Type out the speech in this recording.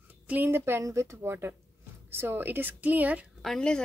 Clean the pen with water. So it is clear unless